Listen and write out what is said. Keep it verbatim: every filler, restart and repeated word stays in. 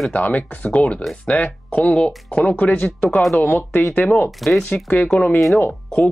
ルタアメックスゴールドですね。今後、このクレジットカードを持っていても、ベーシックエコノミーの航